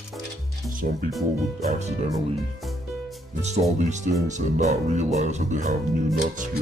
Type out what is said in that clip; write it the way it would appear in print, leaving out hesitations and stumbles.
Some people would accidentally install these things and not realize that they have new nuts here.